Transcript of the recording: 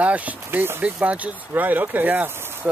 Big, big bunches. Right, okay. Yeah.